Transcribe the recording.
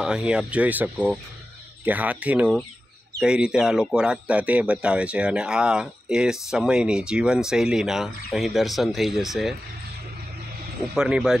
અહીં આપ જોઈ શકો કે હાથીનું કઈ રીતે આ લોકો રાખતા તે બતાવે છે અને આ એ સમયની જીવનશૈલીના અહીં દર્શન થઈ જશે. ઉપરની બાજુ.